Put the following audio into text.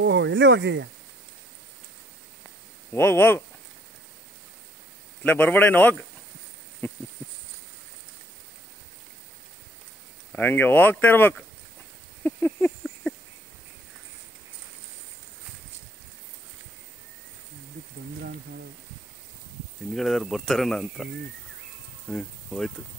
ಓಹೋ, ಎಲ್ಲಿ ಹೋಗ್ತಿದ್ಯಾ? ಹೋಗ್ ಹೋಗ್, ಇಲ್ಲೇ ಬರ್ಬೇಡ ಇನ್ನು, ಹೋಗ್. ಹಂಗೆ ಹೋಗ್ತಾ ಇರ್ಬೇಕು. ಹಿಂದ್ಗಡೆ ಯಾರು ಬರ್ತಾರೇನ ಅಂತ. ಹ್ಞೂ, ಹೋಯ್ತು.